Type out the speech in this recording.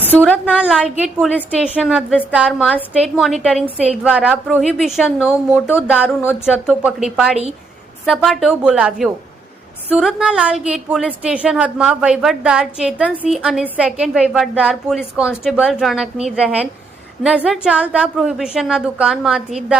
સુરતના Lalgate police station હદ વિસ્તારમાં state monitoring cell દ્વારા પ્રોહિબિશનનો મોટો દારૂનો જથ્થો પકડી પાડી સપાટો બોલાવ્યો. સુરતના લાલગેટ પોલીસ સ્ટેશન હદમાં વહીવટદાર ચેતનસિંહ અને સેકન્ડ વહીવટદાર પોલીસ કોન્સ્ટેબલ રણકની રહેન નજર ચાલતા પ્રોહિબિશનના દુકાનમાંથી.